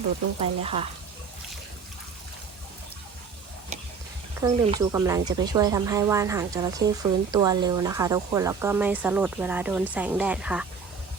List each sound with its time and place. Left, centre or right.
0.3 s speech: right
4.4 s a woman's voice: centre